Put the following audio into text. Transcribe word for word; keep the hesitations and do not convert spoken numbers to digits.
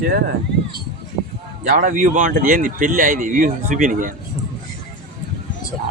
యాడ వ్యూ బాగుంటది. ఏంది పెళ్ళి అయింది వ్యూ చూపినికి.